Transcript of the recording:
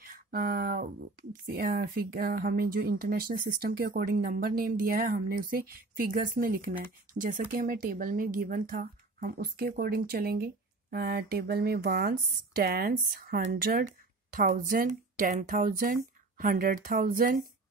हमें जो international system के according number name दिया है हमने उसे फिगर्स में लिखना है। जैसा कि हमें टेबल में गिवन था हम उसके अकॉर्डिंग चलेंगे। टेबल में ones, tens, hundred, thousand, 10,000, 100,000।